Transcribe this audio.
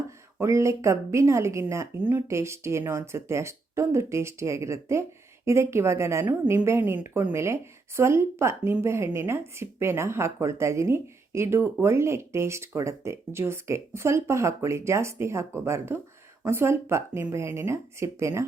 ಒಳ್ಳೆ ಕಬ್ಬಿನ ಹಾಲಿಗಿನ್ನ ಇನ್ನೂ ಟೇಸ್ಟಿ ಏನೋ ಅನಿಸುತ್ತೆ, ಅಷ್ಟೊಂದು ಟೇಸ್ಟಿಯಾಗಿರುತ್ತೆ. ಇದಕ್ಕಿವಾಗ ನಾನು ನಿಂಬೆಹಣ್ಣು ಹಿಂಡ್ಕೊಂಡ್ಮೇಲೆ ಸ್ವಲ್ಪ ನಿಂಬೆಹಣ್ಣಿನ ಸಿಪ್ಪೆನ ಹಾಕ್ಕೊಳ್ತಾ ಇದ್ದೀನಿ. ಇದು ಒಳ್ಳೆ ಟೇಸ್ಟ್ ಕೊಡುತ್ತೆ ಜ್ಯೂಸ್ಗೆ. ಸ್ವಲ್ಪ ಹಾಕ್ಕೊಳ್ಳಿ, ಜಾಸ್ತಿ ಹಾಕ್ಕೋಬಾರ್ದು. ಒಂದು ಸ್ವಲ್ಪ ನಿಂಬೆಹಣ್ಣಿನ ಸಿಪ್ಪೆನ.